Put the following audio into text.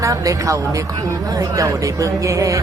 น้ำและข้าวแม่ครัวเจ้าได้เบิ่งแยง